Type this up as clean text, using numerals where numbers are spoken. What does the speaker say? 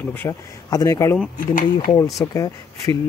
പക്ഷേ അതിനേക്കാളും ഇതിന്റെ ഈ ഹോൾസൊക്കെ ഫില്ല്.